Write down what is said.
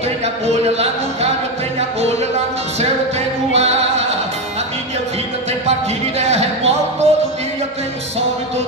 Tem a bolha lá no galho, tem a bolha lá no céu, eu tenho ar. A minha vida tem partida, é igual, todo dia tem o sol e todo.